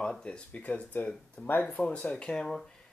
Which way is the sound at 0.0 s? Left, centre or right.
Centre.